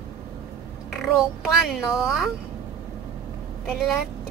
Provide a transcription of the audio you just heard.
Ropa, no.